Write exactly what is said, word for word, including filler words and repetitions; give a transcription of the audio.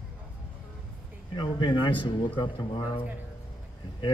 You know, it would be nice to look up tomorrow and